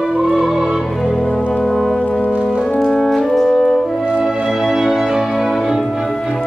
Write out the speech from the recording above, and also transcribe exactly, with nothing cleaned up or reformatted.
(no speech)